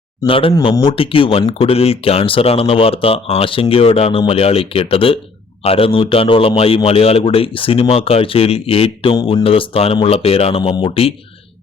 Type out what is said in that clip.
നടൻ മമ്മൂട്ടിക്ക് വൻകുടലിൽ ക്യാൻസറാണെന്ന വാർത്ത ആശങ്കയോടാണ് മലയാളി കേട്ടത്. അരനൂറ്റാണ്ടോളമായി മലയാളികളുടെ സിനിമാ കാഴ്ചയിൽ ഏറ്റവും ഉന്നത സ്ഥാനമുള്ള പേരാണ് മമ്മൂട്ടി.